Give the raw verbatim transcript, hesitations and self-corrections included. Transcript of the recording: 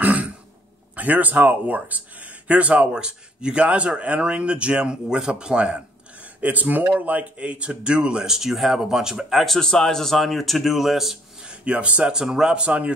Here's how it works. Here's how it works. You guys are entering the gym with a plan. It's more like a to-do list. You have a bunch of exercises on your to-do list. You have sets and reps on your